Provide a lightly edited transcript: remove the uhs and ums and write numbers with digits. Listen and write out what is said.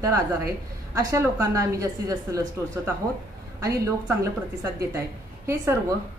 इतर आजार आहेत, अशा लोकांना आम्ही जास्तीत जास्त लस टोचत आहोत आणि लोक चांगला प्रतिसाद देत आहेत. हे सर्व.